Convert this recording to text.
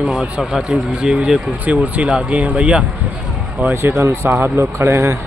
महोत्सव खातिर डीजे वीजे कुर्सी वुर्सी लागी हैं भैया। और ऐसे तो साहब लोग खड़े हैं।